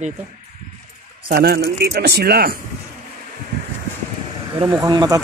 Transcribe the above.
Dito. Sana nandito na sila. Pero mukhang.